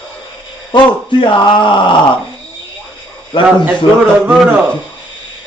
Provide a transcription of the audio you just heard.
¡Hostia! La No, es duro, es duro.